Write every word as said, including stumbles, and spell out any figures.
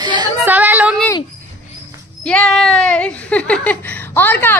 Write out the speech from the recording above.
सब लोगी ये और का।